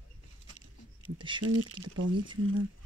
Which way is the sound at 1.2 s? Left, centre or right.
Centre.